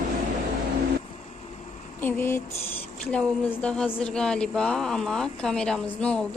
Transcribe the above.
Evet, pilavımız da hazır galiba ama kameramız ne oldu?